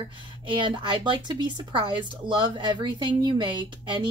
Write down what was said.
And I'd like to be surprised. Love everything you make.